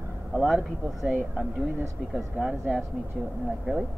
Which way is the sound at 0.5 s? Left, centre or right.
Centre.